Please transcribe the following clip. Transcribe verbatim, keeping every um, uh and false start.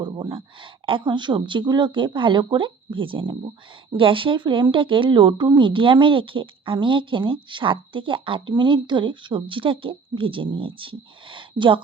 করব না। এখন সবজিগুলোকে ভালো করে ভেজে নেব। গ্যাসের ফ্লেমটাকে লো টু মিডিয়ামে রেখে আমি এখানে সাত থেকে আট মিনিট ধরে সবজিটাকে ভেজে নিয়েছি। যখন।